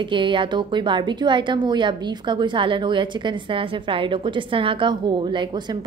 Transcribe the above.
कि या तो कोई बारबेक्यू आइटम हो या बीफ का कोई सालन हो या चिकन इस तरह से फ्राइड हो, कुछ इस तरह का हो, लाइक वो सिंपल।